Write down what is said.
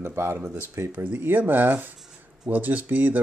The bottom of this paper. The EMF will just be the